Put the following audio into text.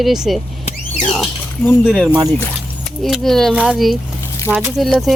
রয়েছে। মন্দিরের মাটিটা। ইঁদুরের মাটি, মাটি তুললে।